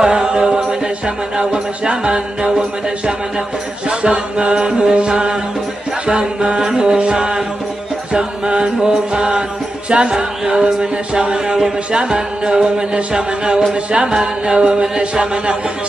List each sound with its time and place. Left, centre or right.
0.0 s music: right
3.9 s music: right
6.6 s mantra: right
9.8 s music: right
10.1 s mantra: centre
10.6 s mantra: right
11.9 s music: right
14.1 s mantra: right
14.5 s music: right